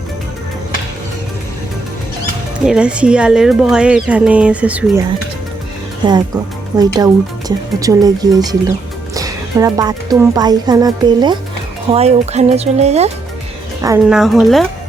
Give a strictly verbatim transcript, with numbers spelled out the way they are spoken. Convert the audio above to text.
এরা শিয়ালের ভয়ে এখানে এসে শুয়ে আছে। দেখো ওইটা উঠছে, ও চলে গিয়েছিল। ওরা বাথরুম পায়খানা পেলে হয় ওখানে চলে যায়, আর না হলে।